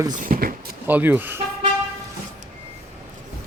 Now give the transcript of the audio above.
Alıyor.